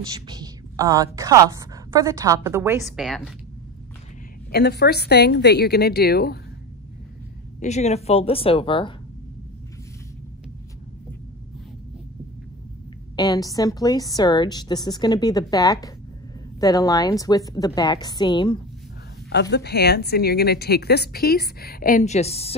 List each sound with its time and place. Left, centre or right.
0.3 s a woman's voice: centre
4.5 s a woman's voice: left
7.6 s a woman's voice: centre
13.1 s a woman's voice: centre
19.5 s a woman's voice: left